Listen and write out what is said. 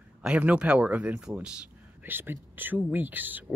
I have no power of influence. I spent 2 weeks.